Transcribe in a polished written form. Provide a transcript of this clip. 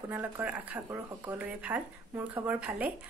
আপোনালোকৰ? আশা কৰোঁ সকলোৰে ভাল। মোৰ খবৰ ভালেই।